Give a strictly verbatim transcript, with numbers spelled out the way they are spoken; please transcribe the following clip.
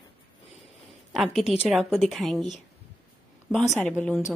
आपकी टीचर आपको दिखाएंगी, बहुत सारे बलून्स।